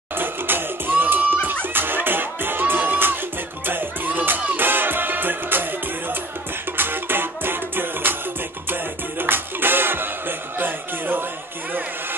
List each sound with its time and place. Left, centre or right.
0.2 s music: right
9.2 s music: right